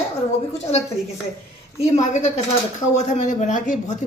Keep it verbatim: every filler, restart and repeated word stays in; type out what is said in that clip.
और वो भी कुछ अलग तरीके से। ये मावे का कसार रखा हुआ था मैंने बना के, बहुत ही।